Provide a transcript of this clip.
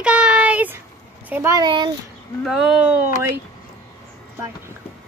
Guys, say bye, man. Bye. Bye.